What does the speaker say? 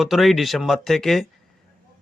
17ই December থেকে।